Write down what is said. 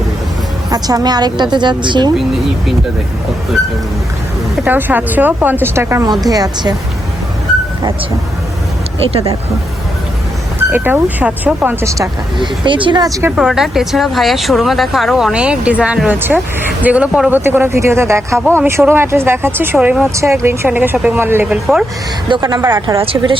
আচ্ছা, আমি আরেকটাতে যাচ্ছি। এই প্রিন্টটা দেখেন কত একটা। এটাও 750 টাকার মধ্যে আছে। আচ্ছা, এটা দেখো, এটাও 750 টাকা। তো এই ছিল আজকের প্রোডাক্ট। এছাড়া ভাইয়ার শোরুমে দেখো আরও অনেক ডিজাইন রয়েছে, যেগুলো পরবর্তী কোনো ভিডিওতে দেখাবো। আমি শোরুম অ্যাড্রেস দেখাচ্ছি। শোরুম হচ্ছে green Swarnika shopping mall, level 4, দোকান নাম্বার 18 আছে। ভিডিও।